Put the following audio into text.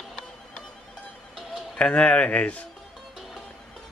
And there it is.